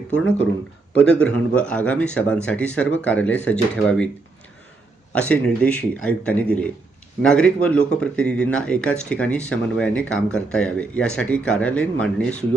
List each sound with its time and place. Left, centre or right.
0.9 s speech: centre
5.3 s speech: centre